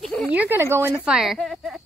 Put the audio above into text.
You're gonna go in the fire.